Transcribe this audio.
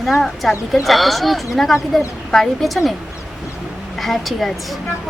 না, বিকেল 4টের সময় সুজনা কাকিদের বাড়ির পেছনে। হ্যাঁ ঠিক আছে।